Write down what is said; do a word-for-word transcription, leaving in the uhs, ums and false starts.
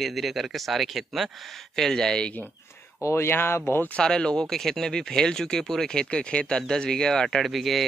धीरे धीरे करके सारे खेत में फैल जाएगी। और यहाँ बहुत सारे लोगों के खेत में भी फैल चुके हैं, पूरे खेत के खेत, दस दस बीघे आठ आठ बीघे।